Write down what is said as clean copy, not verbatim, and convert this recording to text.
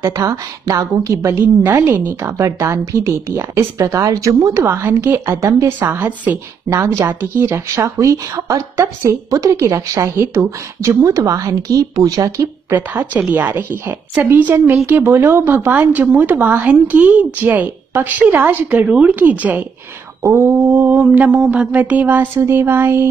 तथा नागों की बलि न लेने का वरदान भी दे दिया। इस प्रकार जीमूतवाहन के अदम्य साहस से नाग जाति की रक्षा हुई और तब से पुत्र की रक्षा हेतु जीमूतवाहन की पूजा की प्रथा चली आ रही है। सभी जन मिलके बोलो भगवान जीमूतवाहन की जय, पक्षीराज गरुड़ की जय। ओम नमो भगवते वासुदेवाय।